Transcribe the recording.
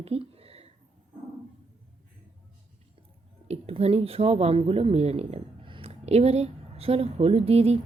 কি একটুখানি সব আমগুলো মেরে নিলাম। এবারে চলো হলুদ দিয়ে দিই।